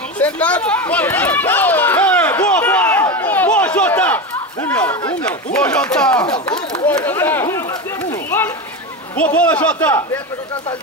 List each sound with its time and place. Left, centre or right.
0.2 s run: centre
4.6 s a man's voice: centre
6.2 s speech: centre
9.1 s a man's voice: centre